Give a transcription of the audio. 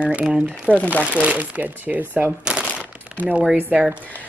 And frozen broccoli is good too, so no worries there.